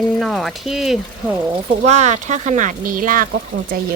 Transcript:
หน่อที่โหฟุกว่าถ้าขนาดนี้รากก็คงจะเยอะ